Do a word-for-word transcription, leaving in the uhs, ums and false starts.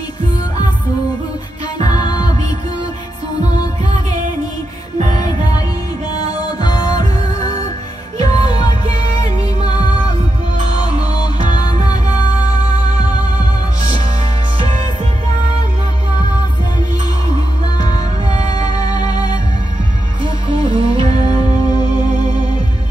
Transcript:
く遊ぶたなびくその影に願いが踊る。夜明けに舞うこの花が静かな風に揺られ心を。